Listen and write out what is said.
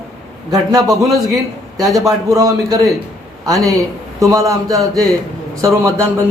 घटना बघूनच घेईल, त्याचा पाठपुरावा मी करेल आणि तुम्हाला आमचा जे सर्व मतदान बंद.